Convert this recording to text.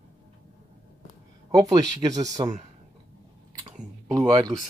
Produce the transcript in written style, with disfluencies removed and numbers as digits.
Hopefully she gives us some blue-eyed